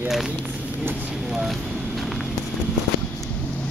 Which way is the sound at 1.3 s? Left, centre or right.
Centre.